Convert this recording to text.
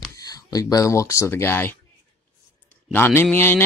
Like by the looks of the guy. Not naming any.